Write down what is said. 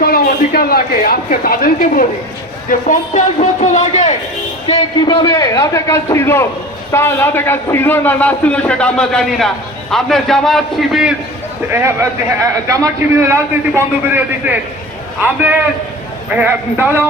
করার অধিকার রাখে। আজকে তাদেরকে বলি যে 50 বছর আগে কে কিভাবে রাজাকার ছিল, তার রাজাকার ছিল না না ছিল সেটা আমরা জানি না। আপনি জামাত শিবিরের রাজনীতি বন্ধ করে দিতেন। আপনি দাদা।